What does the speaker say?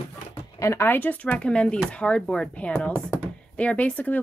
And I just recommend these hardboard panels. They are basically